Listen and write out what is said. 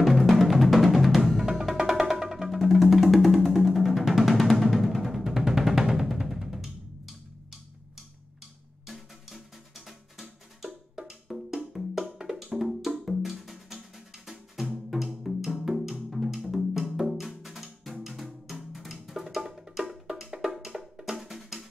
(no speech)